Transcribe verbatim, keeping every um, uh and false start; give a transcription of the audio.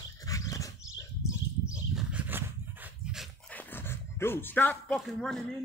Dude, stop fucking running in.